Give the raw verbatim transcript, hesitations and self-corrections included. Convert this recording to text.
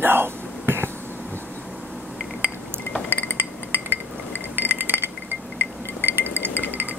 No.